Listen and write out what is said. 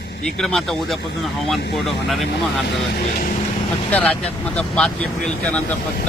इकडे मात्र उद्यापासून हवामान कोरडं होणार आहे म्हणून हा अंदाज आहे. फक्त राज्यात मात्र 5 एप्रिलच्या नंतर फक्त.